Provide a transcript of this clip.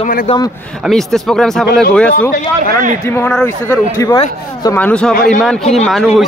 মানে একদম আমি ষ্টেজ প্ৰগ্ৰেম চাবলৈ গৈ আছোঁ, কাৰণ নীতিমোহন আৰু ষ্টেজত উঠিবই। চ' মানুহ চাব পাৰে, ইমানখিনি মানুহ হৈছে।